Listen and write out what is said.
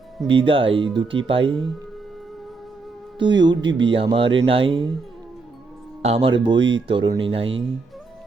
বিদায় দুটি পাই, তুই উঠবি আমার নাই, আমার বৈতরণী নাই।